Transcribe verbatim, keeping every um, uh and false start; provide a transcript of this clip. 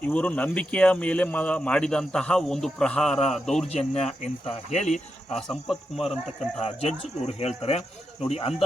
ಇವರು ನಂಬಿಕೆಯ ಮೇಲೆ ಮಾಡಿದಂತಹ ಒಂದು ಪ್ರಹಾರ, ದೌರ್ಜನ್ಯ ಅಂತ ಹೇಳಿ ಆ ಸಂಪತ್ ಕುಮಾರ್ ಅಂತಕ್ಕಂತಹ ಜಡ್ಜ್ ಇವರು ಹೇಳ್ತಾರೆ ನೋಡಿ. ಅಂದ.